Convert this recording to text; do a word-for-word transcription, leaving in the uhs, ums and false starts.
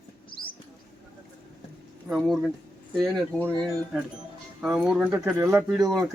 ಹಾಂ, ಮೂರು ಗಂಟೆ ಏನಾಯ್ತು? ಮೂರು ಏನಿಲ್ಲ. ಹಾಂ, ಮೂರು ಗಂಟೆ ಕರಿ ಎಲ್ಲ ಪಿ ಡಿ ಒಗಳನ್ನ.